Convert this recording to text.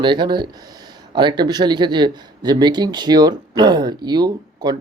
এখানে আরেকটা বিষয় লিখেছে যে making sure you.